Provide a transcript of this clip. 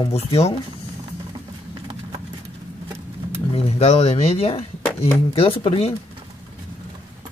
Combustión. Miren, dado de media y quedó súper bien.